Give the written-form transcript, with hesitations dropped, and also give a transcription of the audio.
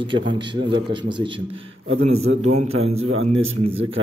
Yapan kişilerin uzaklaşması için adınızı, doğum tarihinizi ve anne isminizi,